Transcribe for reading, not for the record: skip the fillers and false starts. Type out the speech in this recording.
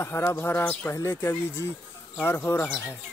हरा भरा पहले के भी जी और हो रहा है।